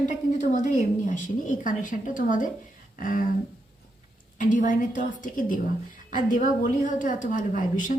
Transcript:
কিন্তু তোমাদের এমনি আসেনি, এই কানেকশানটা তোমাদের ডিভাইনের তরফ থেকে দেওয়া, আর দেওয়া বলেই হয়তো এত ভালো ভাইব্রেশন।